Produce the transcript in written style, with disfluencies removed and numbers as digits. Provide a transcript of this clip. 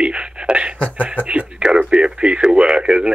He's got to be a piece of work, isn't